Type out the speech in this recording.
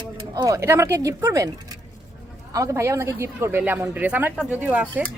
ও, এটা আমাকে গিফট করবেন? আমাকে ভাইয়া ওনাকে গিফট করবে লেমন ড্রেস। আমার একটা যদিও আছে।